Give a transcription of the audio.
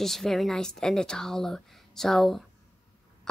Is very nice, and it's hollow. So.